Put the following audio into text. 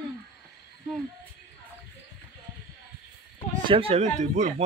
Siam siam in tuibur.